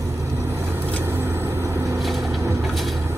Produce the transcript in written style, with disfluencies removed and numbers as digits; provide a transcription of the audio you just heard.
(no speech)